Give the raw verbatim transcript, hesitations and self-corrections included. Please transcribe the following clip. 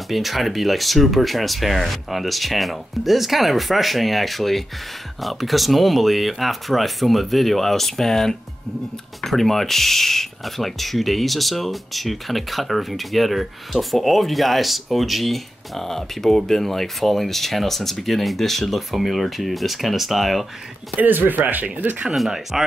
Been trying to be like super transparent on this channel. This is kind of refreshing actually, uh, because normally after I film a video, I'll spend pretty much, I feel like two days or so to kind of cut everything together. So for all of you guys, O G, uh, people who've been like following this channel since the beginning, this should look familiar to you, this kind of style. It is refreshing. It is kind of nice. All right.